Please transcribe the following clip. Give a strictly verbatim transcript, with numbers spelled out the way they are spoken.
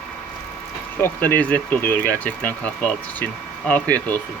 Çok da lezzetli oluyor gerçekten kahvaltı için. Afiyet olsun.